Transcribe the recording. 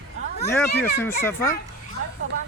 Ne yapıyorsunuz Safa?